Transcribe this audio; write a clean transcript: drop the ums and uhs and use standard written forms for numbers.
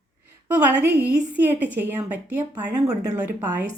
അപ്പോൾ വളരെ ഈസി ആയിട്ട് ചെയ്യാൻ പറ്റിയ പഴം കൊണ്ടുള്ളൊരു പായസം.